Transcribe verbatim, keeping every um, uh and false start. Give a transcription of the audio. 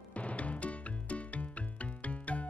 (no speech)